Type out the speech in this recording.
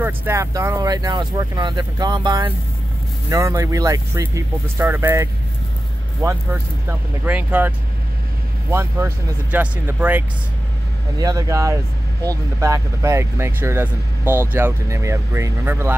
Short staff, Donald right now is working on a different combine. Normally we like 3 people to start a bag. One person's dumping the grain cart, one person is adjusting the brakes, and the other guy is holding the back of the bag to make sure it doesn't bulge out, and then we have grain. Remember last